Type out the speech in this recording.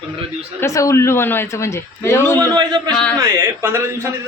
15 दिवसांनी. कसं उल्लू बनवायचं म्हणजे? उल्लू बनवायचा प्रश्न नाही आहे. 15 दिवसांनी.